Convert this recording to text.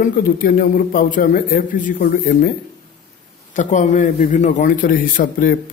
ଦ୍ୱିତୀୟ ନିୟମରୁ ପାଉଛୁ ଆମେ F is equal to ma। ତାକୁ ଆମେ ବିଭିନ୍ନ ଗଣିତରେ ହିସାବରେ।